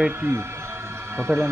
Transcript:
Hotel.